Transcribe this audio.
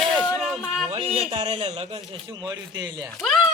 શું મોડ્યું છે તારે લ્યા, લગન છે, શું મોડ્યું તે લ્યા?